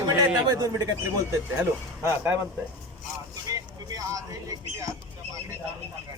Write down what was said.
2 मिनिटं काहीतरी बोलतायत ते. हॅलो, हा, काय म्हणताय? तुम्ही आजही लेखी द्या तुमच्या मागण्या अनुषंगाने.